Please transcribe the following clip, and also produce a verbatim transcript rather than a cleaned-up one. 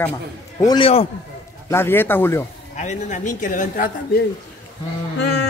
Julio, la dieta, Julio. Ahí viene una niña que le va a entrar también. Mm.